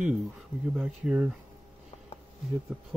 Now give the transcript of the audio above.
We go back here, we hit the